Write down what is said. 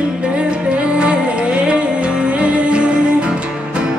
Verte.